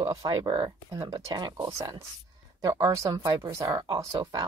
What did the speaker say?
A fiber in the botanical sense. There are some fibers that are also found.